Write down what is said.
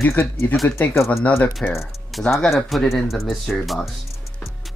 If you could think of another pair, because I gotta put it in the mystery box.